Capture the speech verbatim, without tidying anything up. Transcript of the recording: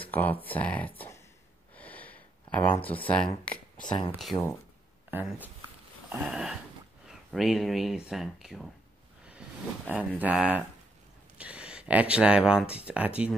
God said. I want to thank thank you and uh, really, really thank you. And uh, actually, I wanted, I didn't.